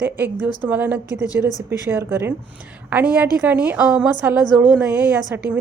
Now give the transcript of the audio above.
एक दिवस तुम्हाला नक्की त्याची रेसिपी शेअर करेन. आणि या ठिकाणी मसाला जळू नये यासाठी मी.